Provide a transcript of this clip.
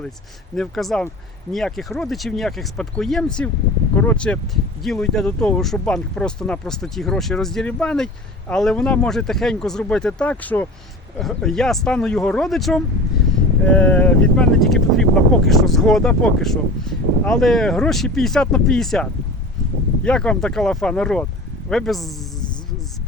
Не вказав ніяких родичів, ніяких спадкоємців. Коротше, діло йде до того, що банк просто-напросто ті гроші роздірібанить, але вона може тихенько зробити так, що я стану його родичем. Від мене тільки потрібна поки що згода, поки що. Але гроші 50 на 50. Як вам така лафа, народ? Ви би.